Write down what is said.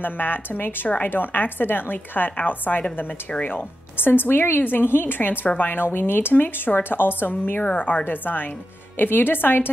The mat to make sure I don't accidentally cut outside of the material. Since we are using heat transfer vinyl, we need to make sure to also mirror our design. If you decide to